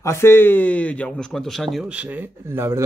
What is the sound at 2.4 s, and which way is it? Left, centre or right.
Speech, right.